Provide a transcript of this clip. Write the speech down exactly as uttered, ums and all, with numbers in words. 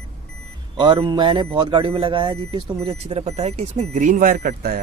और मैंने बहुत गाड़ियों में लगाया है G P S, तो मुझे अच्छी तरह पता है कि इसमें ग्रीन वायर कटता है।